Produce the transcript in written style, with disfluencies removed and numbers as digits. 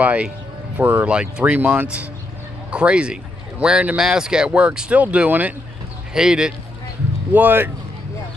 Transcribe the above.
For like 3 months. Crazy. Wearing the mask at work, still doing it. Hate it. What?